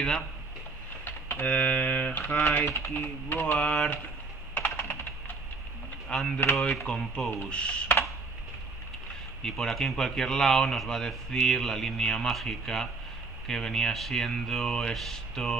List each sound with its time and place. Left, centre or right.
1.0 s typing: left
2.7 s speech: left
3.5 s speech: centre
4.6 s computer keyboard: left
6.0 s speech: centre
9.4 s speech: centre